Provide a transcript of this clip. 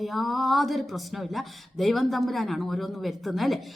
യാതൊരു പ്രശ്നവുമില്ല. ദൈവം തമ്പുരാനാണ് ഓരോന്ന് വരുത്തുന്നത് അല്ലേ.